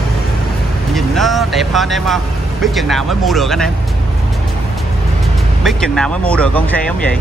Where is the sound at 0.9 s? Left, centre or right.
Centre.